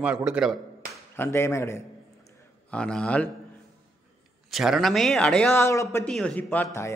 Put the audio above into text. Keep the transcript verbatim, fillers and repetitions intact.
கொடுக்கிறவர், சந்தேகமே கிடையாது. ஆனால் சரணமே அடையாதவளை பற்றி யோசிப்பார் தாயார்.